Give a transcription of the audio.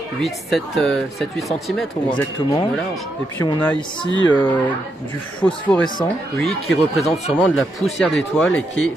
8, 7, 7, 8 cm au moins. Exactement. De large. Et puis on a ici du phosphorescent. Oui, qui représente sûrement de la poussière d'étoiles et qui est